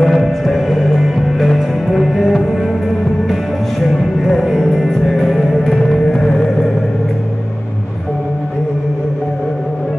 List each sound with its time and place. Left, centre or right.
0.0 s music: centre
3.8 s music: centre